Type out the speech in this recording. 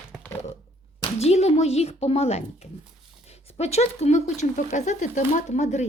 Ділимо їх по маленьким. Спочатку ми хочемо показати томат Мадрид.